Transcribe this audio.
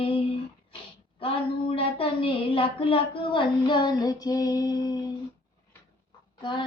કાનુડા તને લાખ લાખ વંદન છે.